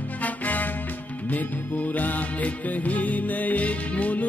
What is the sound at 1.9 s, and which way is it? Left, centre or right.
Music, left.